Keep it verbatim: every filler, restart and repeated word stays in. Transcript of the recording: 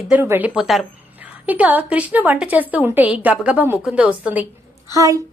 ఇద్దరు వెళ్ళిపోతారు. ఇక కృష్ణ వంట చేస్తూ ఉంటే గబగబా ముకుంద వస్తుంది. హాయ్.